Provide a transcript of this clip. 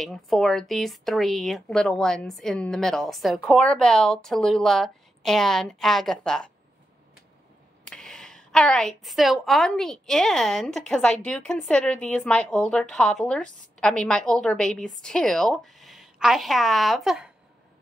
For these three little ones in the middle. So Corabel, Tallulah, and Agatha. All right, so on the end, because I do consider these my older toddlers, I mean my older babies too, I have